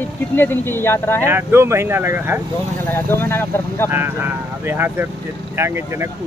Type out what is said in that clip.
कितने दिन की यात्रा है? यहाँ 2 महीना लगा है। 2 महीना लगा, 2 महीना में आप दरभंगा पहुंचे। हाँ, अब यहाँ से जाएंगे जनकपुर।